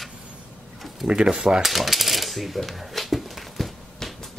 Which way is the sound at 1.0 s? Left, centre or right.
Centre.